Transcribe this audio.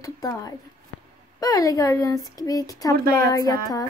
YouTube'da vardı. Böyle gördüğünüz gibi kitaplar, yatak.